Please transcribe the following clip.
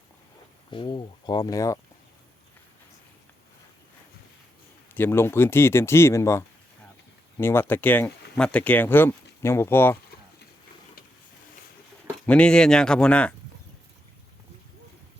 โอ้พร้อมแล้ว เตรียมลงพื้นที่เต็มที่เป็นบ่ นี่วัดตะแกรงมัดตะแกรงเพิ่มยังบ่พอ มื้อนี้เฮ็ดหยังครับหัวหน้า?